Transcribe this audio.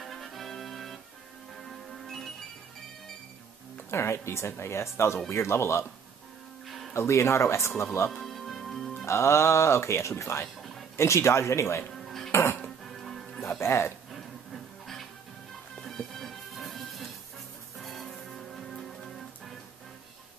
Alright, decent, I guess. That was a weird level up. A Leonardo-esque level up. Okay, yeah, she'll be fine. And she dodged anyway. Not bad.